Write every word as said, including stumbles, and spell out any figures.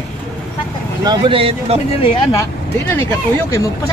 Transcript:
Na ba diri ana, di na ni katuyo kay magpasa.